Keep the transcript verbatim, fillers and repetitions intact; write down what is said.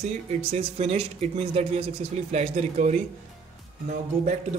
See, it says finished. It means that we have successfully flashed the recovery. Now go back to the